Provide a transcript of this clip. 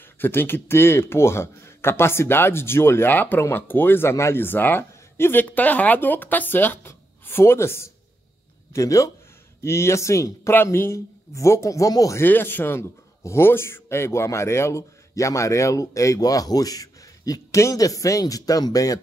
Você tem que ter, porra, capacidade de olhar pra uma coisa, analisar e ver que tá errado ou que tá certo. Foda-se. Entendeu? E assim, pra mim, vou morrer achando roxo é igual a amarelo e amarelo é igual a roxo. E quem defende também é